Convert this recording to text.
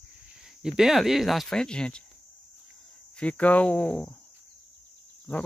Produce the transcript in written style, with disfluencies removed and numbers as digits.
E bem ali na frente, gente, fica o... Logo